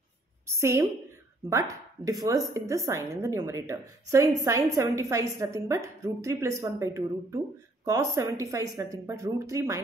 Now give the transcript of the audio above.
Same but differs in the sign in the numerator. So in sine 75 is nothing but root 3 plus 1 by 2 root 2. Cos 75 is nothing but root 3 minus